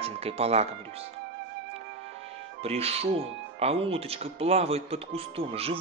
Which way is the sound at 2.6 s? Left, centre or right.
Right.